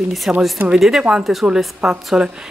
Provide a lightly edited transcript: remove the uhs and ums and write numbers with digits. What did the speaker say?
Quindi stiamo sistemando, vedete quante sono le spazzole?